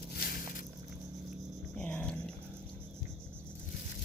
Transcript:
Yan.